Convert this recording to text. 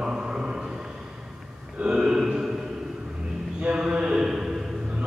Il y avait un